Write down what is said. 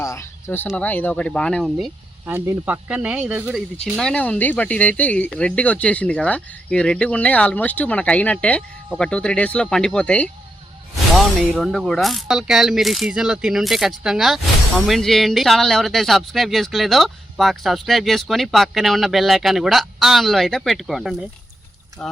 చూస్తున్నారా, ఇది ఒకటి బాగానే ఉంది. అండ్ దీని పక్కనే ఇది కూడా, ఇది చిన్నగానే ఉంది, బట్ ఇదైతే రెడ్గా వచ్చేసింది కదా. ఈ రెడ్గా ఉన్నాయి ఆల్మోస్ట్ మనకు అయినట్టే, ఒక 2-3 డేస్లో పండిపోతాయి. బాగున్నాయి ఈ రెండు కూడా. కాయలు మీరు ఈ సీజన్లో తినుంటే ఖచ్చితంగా కామెంట్ చేయండి. ఛానల్ ఎవరైతే సబ్స్క్రైబ్ చేసుకోలేదో సబ్స్క్రైబ్ చేసుకొని పక్కనే ఉన్న బెల్ ఐకాన్ కూడా ఆన్లో అయితే పెట్టుకోండి.